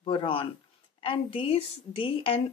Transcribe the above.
Boron. And these D and